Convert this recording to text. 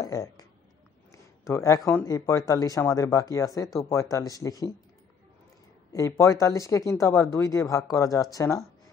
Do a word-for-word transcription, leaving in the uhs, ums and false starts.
এক। তো এখন এই পঁয়তাল্লিশ আমাদের বাকি আছে, তো পঁয়তাল্লিশ লিখি। এই পঁয়তাল্লিশকে কিন্তু আবার দুই দিয়ে ভাগ করা যাচ্ছে না।